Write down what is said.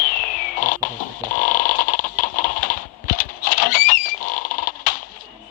เข้าไปเข้าไป